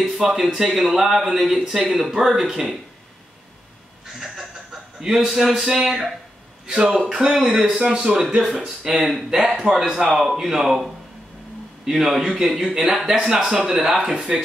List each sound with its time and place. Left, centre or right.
0.0 s a man's voice: centre
5.0 s speech: centre
6.7 s speech: centre